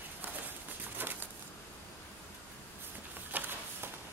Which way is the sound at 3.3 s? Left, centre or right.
Right.